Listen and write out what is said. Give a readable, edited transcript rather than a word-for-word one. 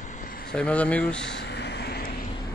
Isso aí, meus amigos.